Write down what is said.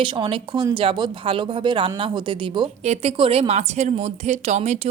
বেশ অনেকক্ষণ যাবৎ ভালোভাবে রান্না হতে দিব। এতে করে মাছের মধ্যে টমেটো।